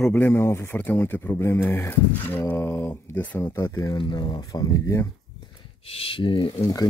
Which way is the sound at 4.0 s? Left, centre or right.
Left.